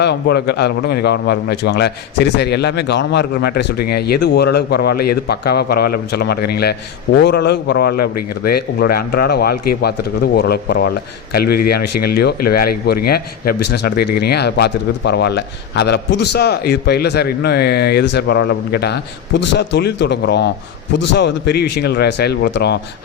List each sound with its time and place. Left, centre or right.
0.0 s a man's voice: left